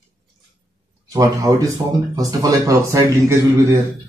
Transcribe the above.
So how it is formed? First of all, a peroxide linkage will be there.